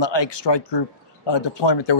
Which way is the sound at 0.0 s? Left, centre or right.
Left.